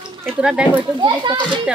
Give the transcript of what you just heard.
এই তোরা দেখ ওইটুক জিনিস কত।